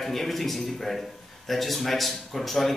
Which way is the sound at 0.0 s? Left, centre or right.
Centre.